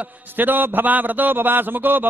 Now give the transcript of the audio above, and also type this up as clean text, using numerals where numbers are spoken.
స్థిరో భవ వ్రతో భవ సుముఖో.